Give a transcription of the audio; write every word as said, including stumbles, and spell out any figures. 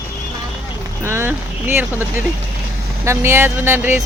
ಹಾಂ, ನೀ ಏನು ಕುಂದಿರ್ತಿದ್ದಿ? ನಮ್ಮ ನಿಯಾಜ್ ಬಂದನ್ರಿ.